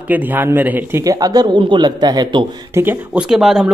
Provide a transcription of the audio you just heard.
के ध्यान में रहे, ठीक है, अगर उनको लगता है तो, ठीक है। उसके बाद हम लोग।